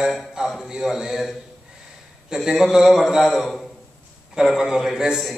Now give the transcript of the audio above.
Aprendido a leer. Le tengo todo guardado para cuando regrese.